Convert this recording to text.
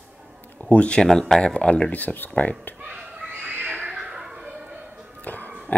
whose channel I have already subscribed.